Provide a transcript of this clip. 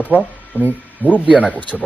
অথবা উনি মুরব্বিয়ানা করছে।